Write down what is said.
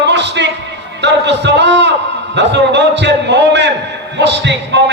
মুশরিক তারকুস সালাত। রাসূল বলছেন মুমিন মুশরিক।